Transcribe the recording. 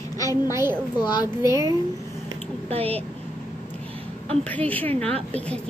I might vlog there, but I'm pretty sure not because